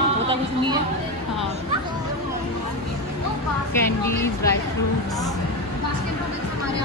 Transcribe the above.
होता कुछ नहीं है। हाँ, candies, dry fruits.